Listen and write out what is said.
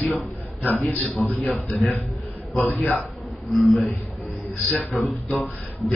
También se podría obtener, podría ser producto de.